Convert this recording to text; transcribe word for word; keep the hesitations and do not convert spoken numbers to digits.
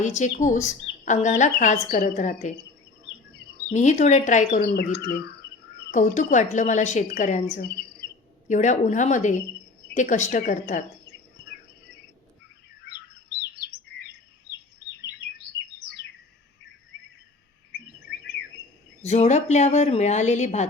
आईचे कूस अंगाला खाज करत राहते. मीही थोडे ट्राय करून बघितले. कौतुक वाटलं मला शेतकऱ्यांचं. एवढ्या उन्हामध्ये ते कष्ट करतात. झोडपल्यावर मिळालेली भात.